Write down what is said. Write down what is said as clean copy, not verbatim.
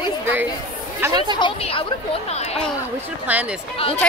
These boots. You should have told me. I would have worn mine. Oh, we should have planned this. We'll take